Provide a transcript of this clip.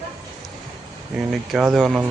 என்னைக்காவது ஒரு நாள்.